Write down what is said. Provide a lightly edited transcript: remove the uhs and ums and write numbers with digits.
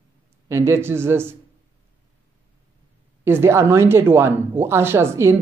And that Jesus is the anointed one who ushers in